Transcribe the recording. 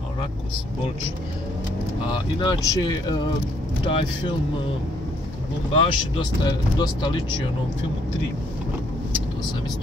Onako simbolično. A inače, taj film Bombaši dosta liči onom filmu 3. To sam isto.